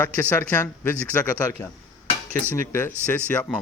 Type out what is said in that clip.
Keserken ve zikzak atarken kesinlikle ses yapmamalı.